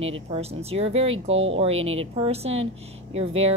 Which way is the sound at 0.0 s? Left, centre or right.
Right.